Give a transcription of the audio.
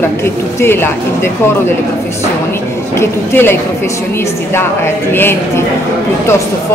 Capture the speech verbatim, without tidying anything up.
Che tutela il decoro delle professioni, che tutela i professionisti da eh, clienti piuttosto forti.